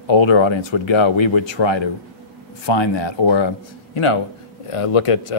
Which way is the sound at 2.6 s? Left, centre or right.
Left.